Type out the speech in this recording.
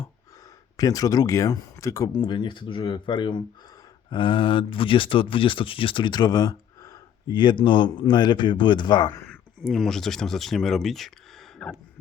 Piętro drugie, tylko mówię, nie chcę dużego akwarium. 20, 20, 30 litrowe. Jedno, najlepiej by były dwa. Może coś tam zaczniemy robić.